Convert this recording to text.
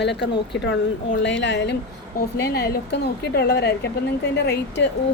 ഒക്കെ നോക്കിയിട്ട് ഓൺലൈനിലായാലും ഓഫ്ലൈനായാലും ഒക്കെ നോക്കിയിട്ടുള്ളവരായിരിക്കും. അപ്പോൾ നിങ്ങൾക്ക് അതിന്റെ റേറ്റ്.